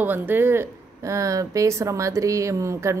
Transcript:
வந்து பேசுகிற மாதிரி கண்.